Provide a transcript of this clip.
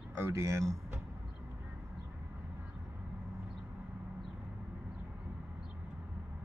ODN.